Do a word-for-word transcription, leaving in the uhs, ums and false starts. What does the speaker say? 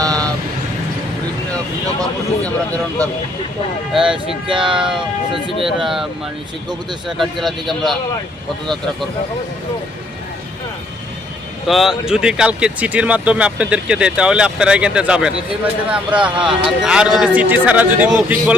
বিভিন্ন ভিন্ন কর্মসূচি আমরা প্রেরণ করব। আহ, শিক্ষা সচিবের আহ, মানে শিক্ষা উপদেষ্টার কার্যালয় দিকে আমরা পদযাত্রা করব। তো যদি কালকে চিঠির মাধ্যমে আপনাদেরকে দেয়, তাহলে আপনারা এখান থেকে যাবেন? চিঠির মাধ্যমে আমরা হ্যাঁ, হাতে- আর যদি চিঠি ছাড়া যদি মৌখিক বলে।